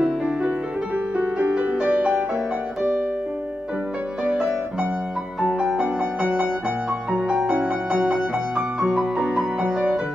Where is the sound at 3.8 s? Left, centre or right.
Right.